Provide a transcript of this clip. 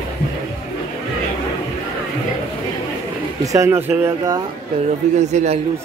Quizás no se ve acá, pero fíjense las luces.